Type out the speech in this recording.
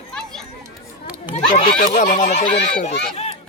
निकट बिकट झालं मला त्याच्याने कळत होतं.